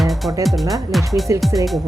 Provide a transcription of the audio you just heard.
കോട്ടയത്തുള്ള Lakshmi സിൽക്സിലേക്ക്.